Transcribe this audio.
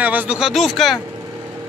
Воздуходувка.